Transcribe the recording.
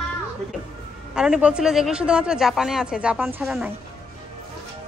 আর উনি বলছিল যেগুলো শুধুমাত্র জাপানে আছে, জাপান ছাড়া নাই।